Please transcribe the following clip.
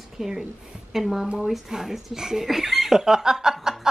Caring, and Mom always taught us to share.